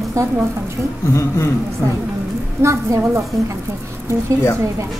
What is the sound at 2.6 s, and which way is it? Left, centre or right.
Speech, right.